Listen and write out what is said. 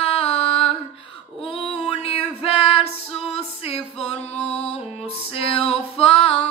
O universo se formou no seu falar.